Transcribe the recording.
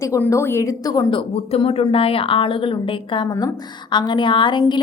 കൊണ്ടോ എഴുത്തുകൊണ്ടോ ബുദ്ധിമുട്ടുണ്ടായ ആളുകളുണ്ടേക്കാമെന്നും അങ്ങനെ ആരെങ്കിലും.